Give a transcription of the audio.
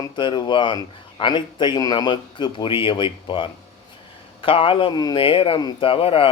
தருவான், அனைத்தையும் நமக்கு புரிய வைப்பான். காலம் நேரம் தவறா.